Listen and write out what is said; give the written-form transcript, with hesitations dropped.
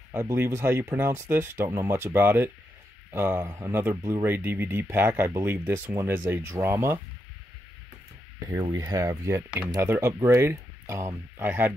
I believe is how you pronounce this. Don't know much about it. Another Blu-ray DVD pack. I believe this one is a drama. Here we have yet another upgrade. I had